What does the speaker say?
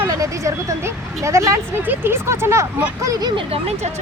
అనేది జరుగుతుంది. నెదర్లాండ్స్ నుంచి తీసుకొచ్చిన మొక్కలు ఇవి, మీరు గమనించవచ్చు.